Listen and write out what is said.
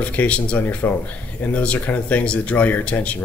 Notifications on your phone, and those are kind of things that draw your attention.